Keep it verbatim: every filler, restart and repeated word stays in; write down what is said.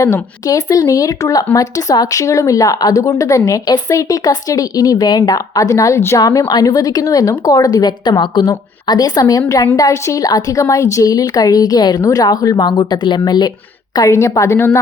എന്നും കേസിൽ നേരിട്ടുള്ള മറ്റ് സാക്ഷികളുമില്ല, അതുകൊണ്ട് തന്നെ S I T custody ഇനി വേണ്ട, അതിനാൽ ജാമ്യം അനുവദിക്കുന്നുവെന്നും കോടതി വ്യക്തമാക്കുന്നു. അതേസമയം രണ്ടാഴ്ചയിൽ അധികമായി ജയിലിൽ കഴിയുകയായിരുന്നു Rahul Mamkootathil M L A. കഴിഞ്ഞ പതിനൊന്നാം.